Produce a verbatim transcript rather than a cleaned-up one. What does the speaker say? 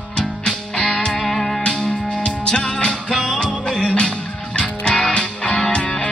Time coming.